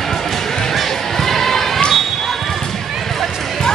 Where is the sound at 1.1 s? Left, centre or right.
Centre.